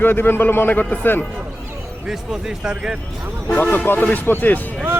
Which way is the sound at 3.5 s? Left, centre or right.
Left.